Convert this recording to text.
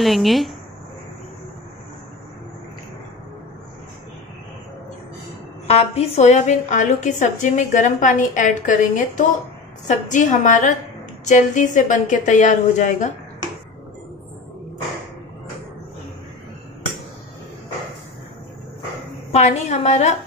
लेंगे। आप भी सोयाबीन आलू की सब्जी में गर्म पानी ऐड करेंगे तो सब्जी हमारा जल्दी से बनके तैयार हो जाएगा। पानी हमारा